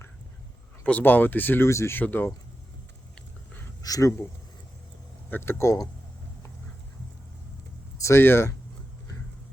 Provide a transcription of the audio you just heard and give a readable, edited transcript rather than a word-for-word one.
Позбавитись ілюзій щодо шлюбу як такого. Це є.